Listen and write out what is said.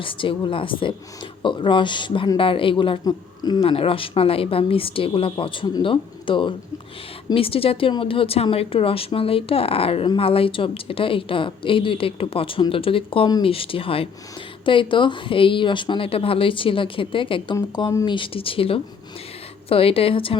যেগুলো আছে, রস ভান্ডার, এগুলার মানে রসমালাই বা মিষ্টি এগুলো পছন্দ। তো মিষ্টি জাতীয়র মধ্যে হচ্ছে আমার একটু রসমালাইটা আর মালাই চপ যেটা, এটা এই দুইটা একটু পছন্দ, যদি কম মিষ্টি হয়। তো এই তো এই রসমালাইটা ভালোই ছিল খেতে, একদম কম মিষ্টি ছিল। তো এটাই হচ্ছে।